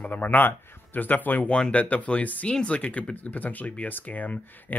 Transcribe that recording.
Of them are not. There's definitely one that definitely seems like it could potentially be a scam.